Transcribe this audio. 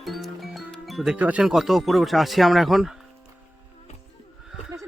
তো দেখতে পাচ্ছেন কত উপরে উঠে আছি আমরা এখন।